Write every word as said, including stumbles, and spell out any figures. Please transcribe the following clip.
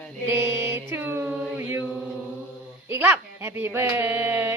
Day to you อีกรอบ Happy birthday.